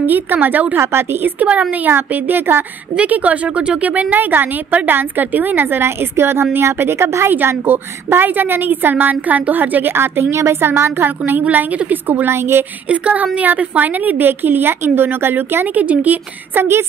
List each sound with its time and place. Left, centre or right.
0.0 s a woman's voice: right
0.7 s a woman's voice: right
1.5 s speech: right
1.9 s a woman's voice: right
3.0 s speech: right
3.9 s a woman's voice: right
7.6 s a woman's voice: right
9.9 s a woman's voice: right
10.3 s a woman's voice: right
11.4 s a woman's voice: right
12.3 s a woman's voice: right
12.8 s a woman's voice: right
16.5 s a woman's voice: right